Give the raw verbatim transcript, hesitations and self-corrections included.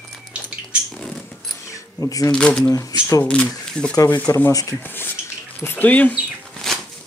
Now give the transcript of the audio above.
Очень удобные. Что у них? Боковые кармашки пустые.